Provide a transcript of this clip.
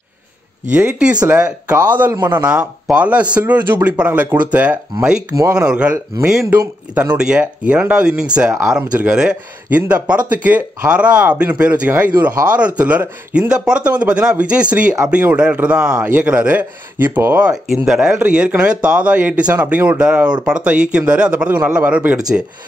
80ஸ்ல காதல் மன்னனா பல silver jubilee படங்களை கொடுத்த மைக் மோகன் அவர்கள் மீண்டும் தன்னுடைய இரண்டாவது இன்னிங்ஸை ஆரம்பிச்சிருக்காரு. இந்த படத்துக்கு ஹரா அப்படின்னு பேர் வச்சுக்காங்க. இது ஒரு ஹாரர் த்ரில்லர். இந்த படத்தை வந்து பார்த்தீங்கன்னா விஜய் ஸ்ரீ அப்படிங்கிற ஒரு டைரக்டர் தான் இயக்குறாரு. இப்போ இந்த டைரக்டர் ஏற்கனவே தாதா 87 அப்படிங்கிற ஒரு படத்தை இயக்கியிருந்தாரு. அந்த படத்துக்கு ஒரு நல்ல வரவேற்பு கிடைச்சு.